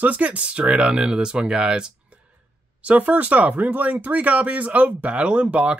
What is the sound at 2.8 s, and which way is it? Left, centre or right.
Speech, right.